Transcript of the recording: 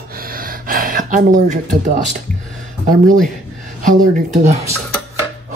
I'm allergic to dust. I'm really allergic to dust.